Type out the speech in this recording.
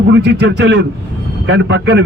గురించి చర్చ లేదు. కానీ పక్కన.